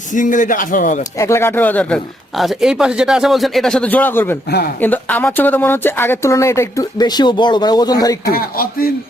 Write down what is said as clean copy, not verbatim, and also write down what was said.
Single এটা 18,000। 1,18,000 টাকা। আচ্ছা, এই পাশে যেটা আছে বলছেন এটার সাথে জোড়া করবেন। হ্যাঁ। কিন্তু আমার চোখে তো মনে হচ্ছে আগের তুলনায় এটা একটু বেশি ও বড়, মানে ওজন ধার একটু। হ্যাঁ, অতিন।